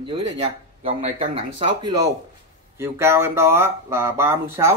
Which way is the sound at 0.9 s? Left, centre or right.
Right.